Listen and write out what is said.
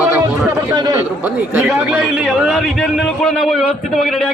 ಹೋರಾಟಕ್ಕೆ ಮುಂದಾದ್ರು. ಬನ್ನಿ, ಈ ಕಾರ್ಯಕ್ರಮ ಈಗಾಗಲೇ ಇಲ್ಲಿ ಎಲ್ಲ ರೀತಿಯಿಂದಲೂ ಕೂಡ ನಾವು ವ್ಯವಸ್ಥಿತವಾಗಿ ರೆಡಿ.